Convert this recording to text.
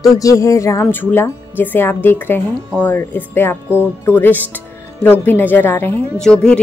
तो ये है राम झूला जिसे आप देख रहे हैं और इस पे आपको टूरिस्ट लोग भी नजर आ रहे हैं। जो भी।